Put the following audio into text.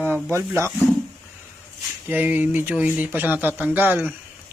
Valve lock. Kaya medyo hindi pa siya natatanggal.